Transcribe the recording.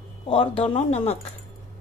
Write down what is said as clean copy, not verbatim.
और दोनों नमक।